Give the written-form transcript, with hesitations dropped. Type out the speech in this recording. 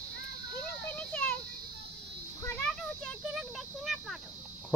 ଇନୁ କିନି ସେ ଖରା ରହୁଛେ, ଏଥିଲାଗି ଦେଖି ନା ପାରୁ।